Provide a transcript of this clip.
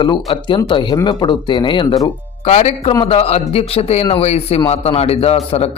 ಅತ್ಯಂತ ಹೆಮ್ಮೆ ಪಡುತ್ತೇನೆ ಎಂದರು. ಕಾರ್ಯಕ್ರಮದ ಅಧ್ಯಕ್ಷತೆಯನ್ನು ವಹಿಸಿ ಮಾತನಾಡಿದ.